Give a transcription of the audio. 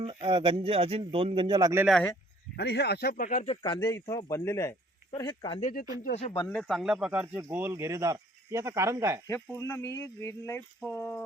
गंजे अजून दोन गंज लागलेले आहे आणि हे अशा प्रकारचे कांदे इथं बनलेले आहे. तर हे कांदे जे तुमचे असे बनले चांगल्या प्रकारचे गोल घेरेदार, याचं कारण काय? हे पूर्ण मी ग्रीन लाईफ.